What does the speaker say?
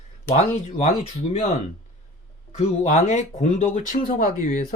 왕이 죽으면 그 왕의 공덕을 칭송하기 위해서.